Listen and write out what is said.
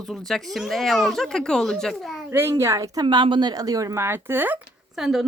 Bozulacak şimdi. E olacak, kaka olacak. Rengarenk. Tamam, ben bunları alıyorum artık. Sen de onu.